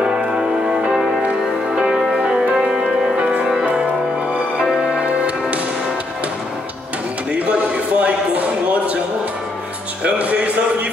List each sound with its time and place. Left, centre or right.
0.0 s music: centre
2.0 s music: centre
3.2 s music: right
7.3 s a sound: right
10.0 s music: right